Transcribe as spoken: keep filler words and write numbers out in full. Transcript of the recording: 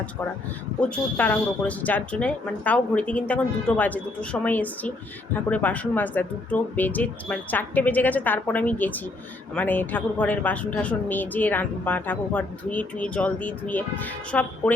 করা, প্রচুর তাড়াহুড়ো করেছি, যার জন্যে মানে তাও ঘড়িতে কিন্তু এখন দুটো বাজে, দুটোর সময় এসেছি ঠাকুরের বাসন মাজতে, দুটো বেজে মানে চারটে বেজে গেছে, তারপর আমি গেছি, মানে ঠাকুর ঘরের বাসন টাসন মেজে বা ঠাকুর ঘর ধুয়ে টুয়ে জল দিয়ে ধুয়ে সব করে।